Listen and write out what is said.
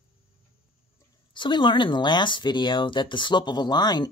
So we learned in the last video that the slope of a line